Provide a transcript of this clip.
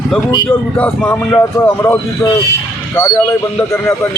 लघुउद्योग विकास महामंडळाचं अमरावतीचं कार्यालय बंद करण्याचा.